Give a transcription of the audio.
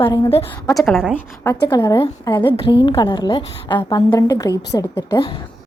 പറയുന്നത് പച്ച കളറ്, അതായത് ഗ്രീൻ കളറിൽ 12 ഗ്രേപ്സ് എടുത്തിട്ട്.